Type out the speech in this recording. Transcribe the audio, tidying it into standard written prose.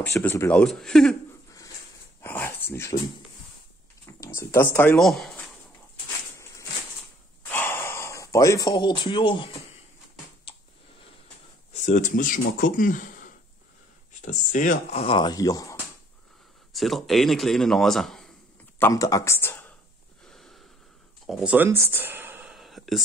Hab ich ein bisschen belaut. Ja, ist nicht schlimm. Also das Teil noch. Beifahrertür. So, jetzt muss ich mal gucken. Ich das sehe. Ah, hier. Seht ihr? Eine kleine Nase. Verdammte Axt. Aber sonst ist